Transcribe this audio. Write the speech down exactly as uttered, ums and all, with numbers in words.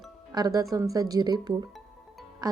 अर्धा चमचा जिरेपूड.